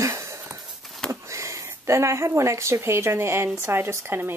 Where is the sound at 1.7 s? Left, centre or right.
Right.